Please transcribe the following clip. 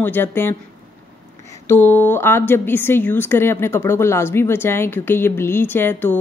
हो जाते हैं। तो आप जब इसे यूज़ करें अपने कपड़ों को लाजमी बचाएं, क्योंकि ये ब्लीच है तो।